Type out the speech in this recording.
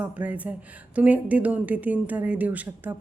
वापरायचा आहे. तुम्ही अगदी 2 ते 3 थरही देऊ शकता.